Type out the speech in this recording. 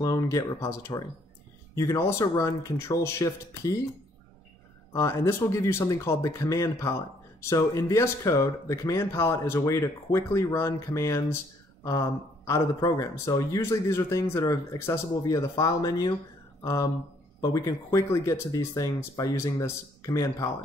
Clone Git repository. You can also run Control-Shift-P, and this will give you something called the command palette. So in VS Code, the command palette is a way to quickly run commands out of the program. So usually these are things that are accessible via the file menu, but we can quickly get to these things by using this command palette.